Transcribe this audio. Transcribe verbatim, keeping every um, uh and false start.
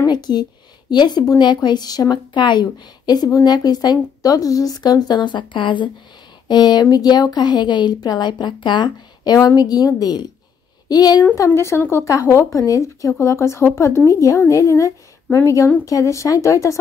Aqui. E esse boneco aí se chama Caio. Esse boneco está em todos os cantos da nossa casa. É, o Miguel carrega ele pra lá e pra cá. É o amiguinho dele. E ele não tá me deixando colocar roupa nele, porque eu coloco as roupas do Miguel nele, né? Mas o Miguel não quer deixar, então ele tá só